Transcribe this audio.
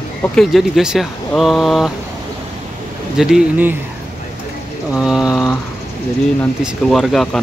Oke, jadi guys ya, jadi ini jadi nanti si keluarga akan